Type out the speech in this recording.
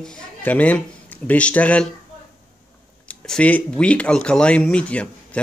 تمام، بيشتغل في weak alkaline medium.